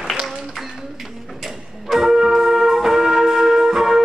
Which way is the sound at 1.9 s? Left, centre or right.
Centre.